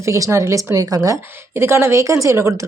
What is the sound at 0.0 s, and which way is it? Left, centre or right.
Speech, right.